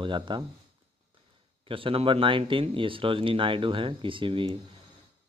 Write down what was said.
हो जाता। Question number 19, ये सरोजनी नायडू हैं, किसी भी।